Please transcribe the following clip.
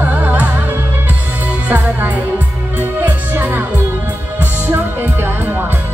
再来，客声若有，小便就爱换。